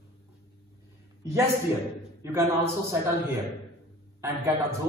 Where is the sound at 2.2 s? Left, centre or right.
Centre.